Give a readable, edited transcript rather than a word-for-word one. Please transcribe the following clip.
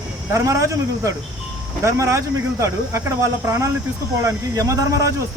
ధర్మరాజు మిగులుతాడు. అక్కడ వాళ్ళ ప్రాణాలని తీసుకుపోవడానికి యమధర్మరాజు వస్తాడు.